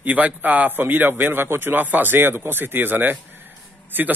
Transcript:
E a família Alveno vai continuar fazendo, com certeza, né? Sinta